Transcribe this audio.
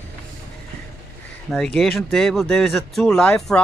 Navigation table, there is a two life.